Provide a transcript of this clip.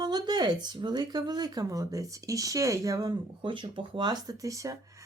Молодець, велика-велика молодець. І ще я вам хочу похвастатися.